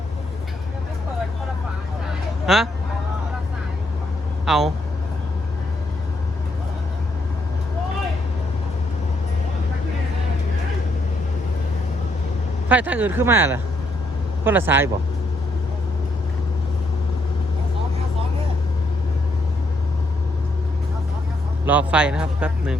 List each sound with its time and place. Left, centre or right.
2.5 s speech: centre
4.4 s speech: centre
12.6 s speech: centre
21.7 s speech: centre